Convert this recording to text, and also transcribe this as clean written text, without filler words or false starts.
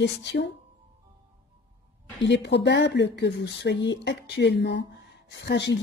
Question. Il est probable que vous soyez actuellement fragilisé.